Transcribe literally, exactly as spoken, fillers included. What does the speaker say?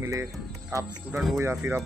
मिले। आप स्टूडेंट हो या फिर आप।